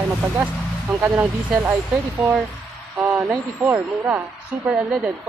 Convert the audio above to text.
Magpagas. Ang kanilang diesel ay 34.94, mura. Super unleaded.